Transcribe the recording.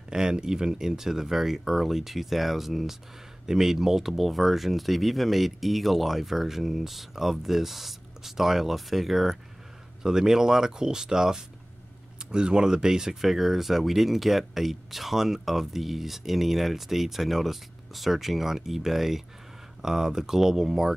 and even into the very early 2000s. They made multiple versions. They've even made Eagleye versions of this style of figure. So they made a lot of cool stuff. This is one of the basic figures. We didn't get a ton of these in the United States. I noticed searching on eBay, the global